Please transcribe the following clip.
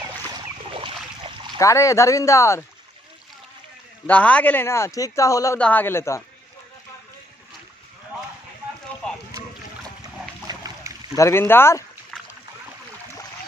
का रे धरविंदर दहा गेलै ना? ठीक तऽ होलो, दहा गेलै तऽ। धरविंदर।